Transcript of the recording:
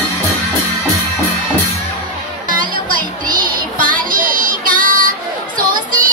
मैत्री पालिका।